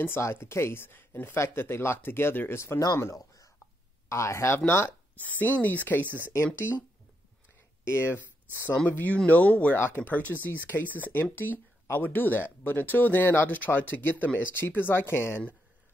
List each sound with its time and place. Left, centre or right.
0.2 s speech: left
3.2 s a sound: left
4.1 s speech: left
5.4 s speech: left
6.0 s speech: right
6.4 s speech: left
7.8 s speech: left
9.8 s speech: left